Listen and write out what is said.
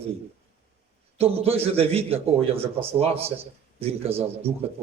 Тому той же Давід, на кого я вже послався, він казав: Духа.